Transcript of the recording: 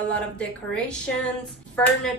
A lot of decorations, furniture.